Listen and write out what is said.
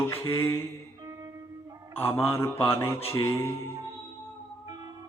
চোখে আমার পানে চেয়ে।